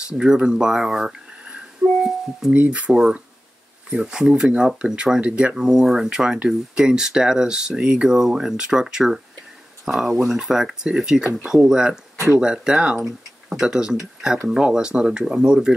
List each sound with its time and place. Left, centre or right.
0.2 s speech: centre
2.5 s speech: right
2.9 s speech: centre